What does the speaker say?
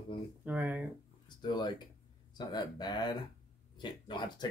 Right. Still like, it's not that bad. Don't have to take.